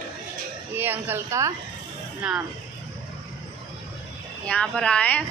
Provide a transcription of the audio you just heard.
ये अंकल का नाम। यहाँ पर आए।